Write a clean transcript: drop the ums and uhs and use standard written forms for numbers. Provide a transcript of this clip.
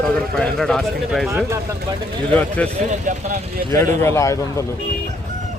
1500 asking price. ఇది వచ్చేసి 7,500.